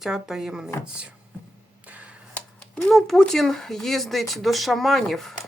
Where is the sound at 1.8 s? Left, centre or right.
Right.